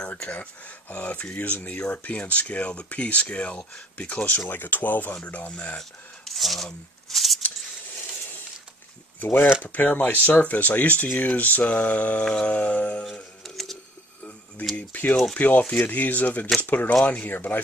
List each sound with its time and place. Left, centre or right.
0.3 s speech: left
4.5 s speech: left
5.8 s speech: centre
9.2 s speech: left
9.6 s speech: left
12.3 s speech: centre
12.5 s speech: left
14.9 s speech: left